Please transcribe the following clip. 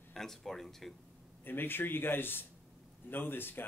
And supporting too. And make sure you guys know this guy.